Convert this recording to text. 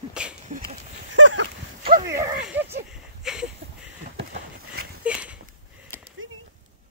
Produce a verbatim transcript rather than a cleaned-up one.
Come here.